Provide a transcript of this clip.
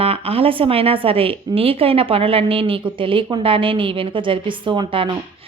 ఆలస్యమైనా సరే నీకైన పనులన్నీ నీకు తెలియకుండానే నీ వెనుక జరిపిస్తూ ఉంటాను.